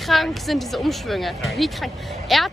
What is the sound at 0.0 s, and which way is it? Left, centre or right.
Speech, centre.